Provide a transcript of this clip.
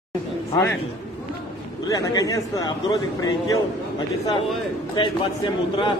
Друзья, наконец-то Абдурозик прилетел на часах 5:27 утра.